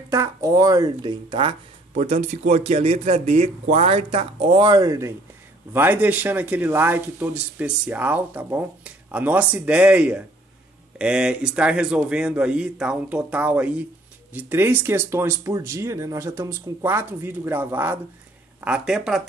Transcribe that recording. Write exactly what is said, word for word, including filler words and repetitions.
Ordem, tá? Portanto, ficou aqui a letra D, quarta ordem. Vai deixando aquele like todo especial, tá bom? A nossa ideia é estar resolvendo aí, tá? Um total aí de três questões por dia, né? Nós já estamos com quatro vídeos gravados, até para